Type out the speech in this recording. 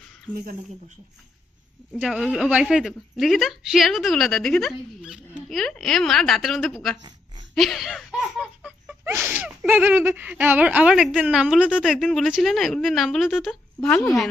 তুমি কেন গিয়ে বসে? যাও, ওয়াইফাই দেবো। দেখি তো শেয়ার কতগুলো দাঁত, দেখি তো। এ মা, দাঁতের মধ্যে পোকা, দাঁতের মধ্যে। আবার আবার একদিন নাম বলে তো, একদিন বলেছিলে না, একদিন নাম বলে তো, ভালো মেয়ে।